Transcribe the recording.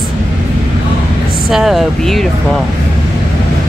So beautiful.